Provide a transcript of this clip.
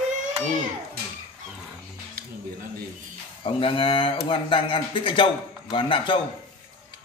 Ừ. Ông đang ăn tiết canh trâu và nạm trâu.